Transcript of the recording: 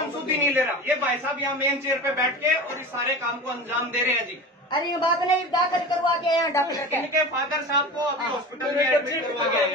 सुधी नहीं ले रहा। ये भाई साहब यहाँ मेन चेयर पे बैठ के और इस सारे काम को अंजाम दे रहे हैं जी। अरे ये बात नहीं, दाखिल करवा के यहाँ डॉक्टर के। इनके फादर साहब को अभी हॉस्पिटल में एडमिट करवा के।